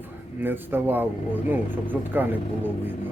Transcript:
не відставав, ну, щоб жовтка не було видно.